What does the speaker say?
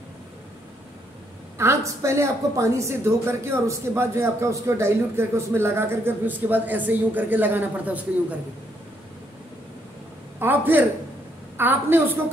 आंख पहले आपको पानी से धो करके और उसके बाद जो है आपका उसको डाइल्यूट करके उसमें लगा करके फिर उसके बाद ऐसे यूं करके लगाना पड़ता है उसको यूं करके, और फिर आपने उसको।